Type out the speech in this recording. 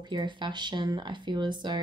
Fashion. I feel as though